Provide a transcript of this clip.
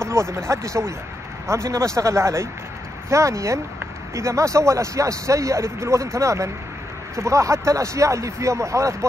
الوزن من حقه يسويها، اهم شيء انه ما استغل علي. ثانيا، إذا ما سوى الأشياء السيئة اللي ضد الوزن تماما، تبغاه حتى الأشياء اللي فيها محاولات.